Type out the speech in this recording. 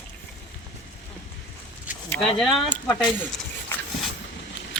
ગજરા પટાઈ દઉં.